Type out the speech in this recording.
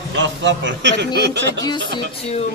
Let me introduce you to